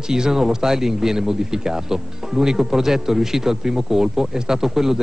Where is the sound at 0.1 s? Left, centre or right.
Centre.